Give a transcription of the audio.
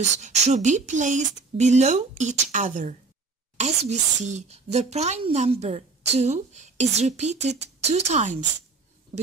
Should be placed below each other. As we see, the prime number 2 is repeated 2 times.